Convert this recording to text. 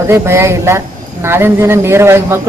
ಯಾವುದೇ ಭಯ ಇಲ್ಲ. ನಾಳಿನ ದಿನ ನೇರವಾಗಿ ಮಕ್ಕಳು.